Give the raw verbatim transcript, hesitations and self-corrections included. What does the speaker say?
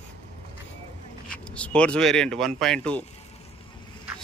Sports variant one point two.